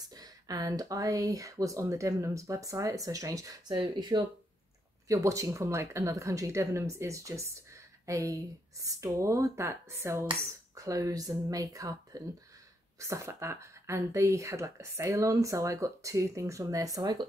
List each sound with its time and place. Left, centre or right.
0.1 s speech: right
3.7 s speech: right
5.0 s speech: right